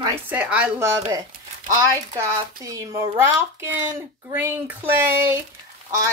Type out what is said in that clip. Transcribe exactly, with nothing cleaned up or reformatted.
I say I love it. I got the Moroccan green clay. I